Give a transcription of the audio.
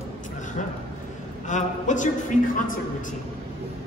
What's your pre-concert routine?